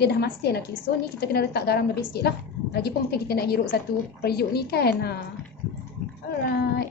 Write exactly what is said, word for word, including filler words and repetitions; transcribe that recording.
Dia dah masin. Okay, so ni kita kena letak garam lebih sikit lah. Lagipun mungkin kita nak hirup satu periuk ni kan. Ha. Alright.